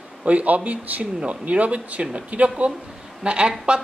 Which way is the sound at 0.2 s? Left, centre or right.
Right.